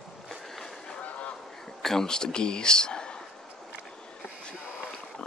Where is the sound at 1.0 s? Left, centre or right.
Left.